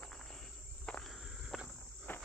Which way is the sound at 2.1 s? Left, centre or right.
Left.